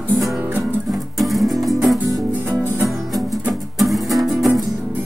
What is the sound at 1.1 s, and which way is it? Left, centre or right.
Music, centre.